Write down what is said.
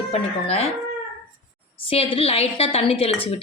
பண்ணிக்கோங்க. சேர்த்துட்டு லைட்டாக தண்ணி தெளித்து விட்டு.